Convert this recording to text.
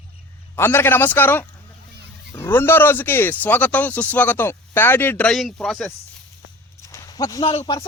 అందరికీ నమస్కారం. రెండో రోజుకి స్వాగతం, సుస్వాగతం. Paddy drying process 14%.